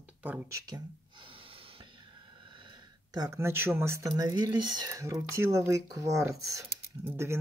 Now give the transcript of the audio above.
По ручке. Так, на чем остановились? Рутиловый кварц.